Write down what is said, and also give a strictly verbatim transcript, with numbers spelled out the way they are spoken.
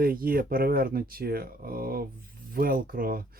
Є перевернуті е, велкро.